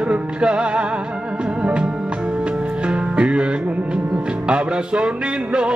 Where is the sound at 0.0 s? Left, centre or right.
Right.